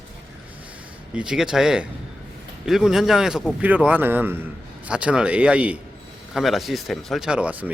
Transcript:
이 지게차에 1군 현장에서 꼭 필요로 하는 4채널 AI 카메라 시스템 설치하러 왔습니다.